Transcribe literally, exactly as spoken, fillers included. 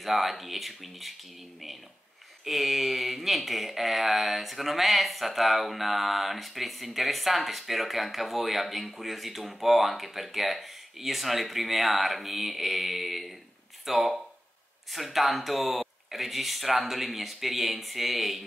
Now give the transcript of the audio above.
A dieci quindici chili in meno. E niente, eh, secondo me è stata una, un'esperienza interessante, spero che anche a voi abbia incuriosito un po', anche perché io sono alle prime armi e sto soltanto registrando le mie esperienze e i